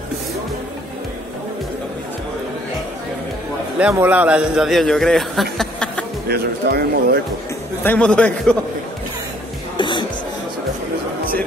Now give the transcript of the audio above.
Le ha molado la sensación, yo creo. Y eso, que estaban en modo eco. Está en modo eco.